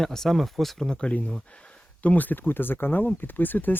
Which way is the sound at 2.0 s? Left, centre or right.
Left.